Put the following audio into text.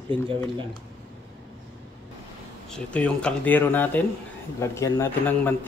Gawin lang. So ito yung kaldero natin. Lagyan natin ng mantika.